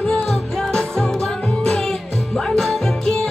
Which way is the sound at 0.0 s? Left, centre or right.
Left.